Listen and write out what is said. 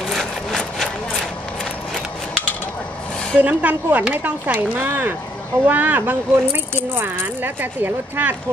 คือน้ำตาลกรวดไม่ต้องใส่มาก เพราะว่าบางคนไม่กินหวานแล้วจะเสียรสชาติ